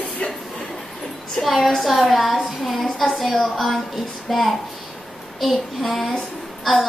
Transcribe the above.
Spinosaurus has a sail on its back. It has a